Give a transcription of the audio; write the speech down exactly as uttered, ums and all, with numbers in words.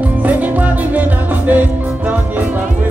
C'est qui peut arriver, n'arriver, non, n'y est pas.